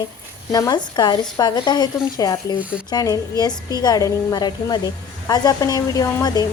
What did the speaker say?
नमस्कार, स्वागत आहे तुमचे आपले YouTube channel SP gardening मराठीमध्ये. आज आपण या व्हिडिओमध्ये.